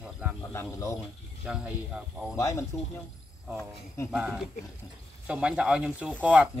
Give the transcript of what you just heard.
ដាំ ដាំដលង អញ្ចឹងហើយបងអូន បាយមិនស៊ូខ្ញុំ អូបាទសូមបាញ់ថាឲ្យខ្ញុំសួរគាត់។